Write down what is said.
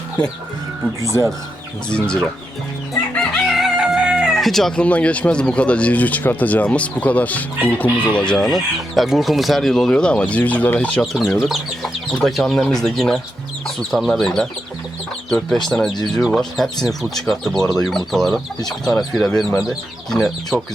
Bu güzel zincire. Hiç aklımdan geçmezdi bu kadar civciv çıkartacağımız, bu kadar gurkumuz olacağını. Ya gurkumuz her yıl oluyordu ama civcivlere hiç yatırmıyorduk. Buradaki annemiz de yine sultanlarıyla 4-5 tane civcivi var. Hepsini full çıkarttı bu arada yumurtaların. Hiçbir tane fire vermedi. Yine çok güzel.